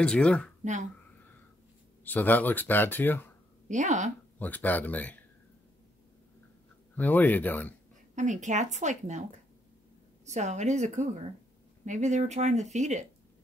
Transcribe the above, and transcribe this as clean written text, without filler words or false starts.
Either? No. So that looks bad to you? Yeah. Looks bad to me. I mean, what are you doing? I mean, cats like milk. So it is a cougar. Maybe they were trying to feed it.